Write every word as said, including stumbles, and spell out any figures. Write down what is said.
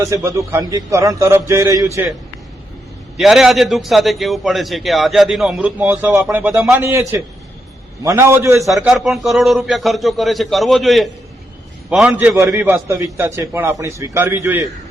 દિવસે બધું ખાનગીકરણ તરફ જઈ રહ્યું છે. ત્યારે આજે દુઃખ સાથે કહેવું પડે છે કે આઝાદીનો અમૃત મહોત્સવ આપણે બધા માનીએ છીએ, મનાવવો જોઈએ. સરકાર પણ કરોડો રૂપિયા ખર્ચો કરે છે, કરવો જોઈએ, પણ જે વરવી વાસ્તવિકતા છે પણ આપણે સ્વીકારવી જોઈએ.